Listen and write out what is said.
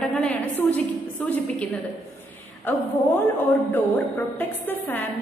ങ്ങളെയാണ് സൂചിപ്പിക്കുന്നത്. A wall or door protects the family.